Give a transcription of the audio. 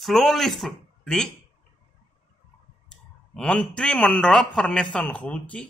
Slowly slowly ମନ୍ତ୍ରିମଣ୍ଡଳ formation ହେଉଛି।